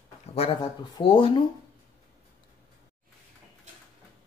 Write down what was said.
Agora vai pro forno.